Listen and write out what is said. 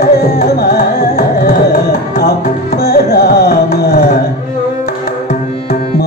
Appa Rama.